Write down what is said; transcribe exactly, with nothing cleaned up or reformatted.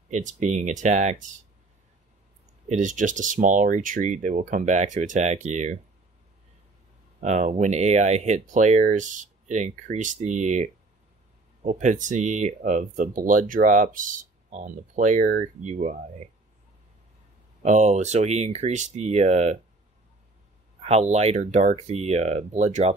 it's being attacked. It is just a small retreat. They will come back to attack you. Uh, when A I hit players, it increased the opacity of the blood drops on the player U I. Oh, so he increased the uh, how light or dark the uh, blood drops.